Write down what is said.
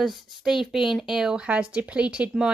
Steve being ill has depleted my